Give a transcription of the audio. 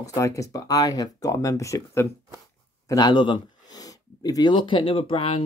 Diecast, but I have got a membership with them and I love them. If you look at another brand,